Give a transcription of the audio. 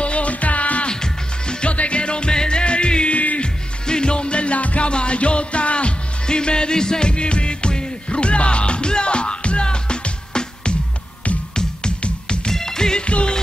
Bogotá, yo te quiero Medellín. Mi nombre es La Caballota y me dicen Ivy Queen. Rumba. Bla, bla, bla. Y tú.